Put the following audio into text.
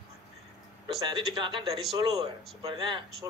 Terus tadi dikenalkan dari Solo. Sebenarnya Solo.